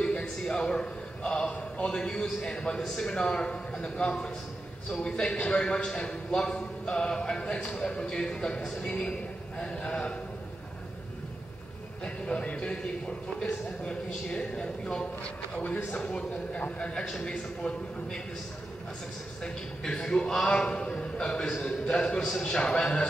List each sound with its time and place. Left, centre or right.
0.0 s a sound: centre
1.5 s a man's voice: centre
9.6 s a man's voice: centre
12.0 s a man's voice: left
16.0 s a man's voice: centre
19.4 s a man's voice: centre